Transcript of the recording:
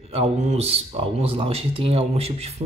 Alguns launchers têm alguns tipos de